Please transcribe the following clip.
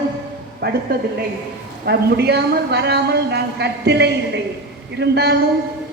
படுத்ததில்லை, முடியாமல் வராமல் நான் கட்டிலே இல்லை. இருந்தாலும்.